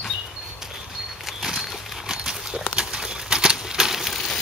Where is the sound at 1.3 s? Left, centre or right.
Centre.